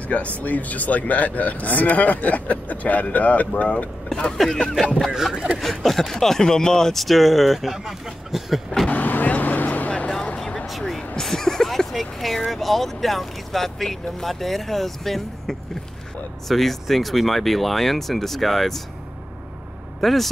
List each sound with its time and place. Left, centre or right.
0.1 s speech: left
4.4 s speech: centre
5.1 s speech: centre
5.6 s speech: centre
7.0 s speech: centre
8.8 s vehicle: left
10.9 s a sound: centre
12.4 s speech: centre
20.0 s speech: centre